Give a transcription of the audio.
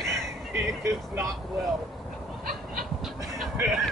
He is not well.